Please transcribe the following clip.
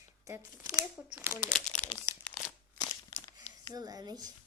Так, який я хочу колір? Ось. Зелений.